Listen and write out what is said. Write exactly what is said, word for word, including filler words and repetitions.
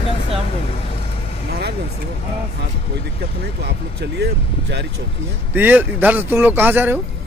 से हम लोग महाराजगंज से हो? हाँ, तो कोई दिक्कत नहीं, तो आप लोग चलिए, जारी चौकी है। तो ये इधर से तुम लोग कहाँ से आ रहे हो?